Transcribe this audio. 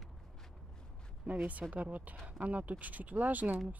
На весь огород. Она тут чуть-чуть влажная, но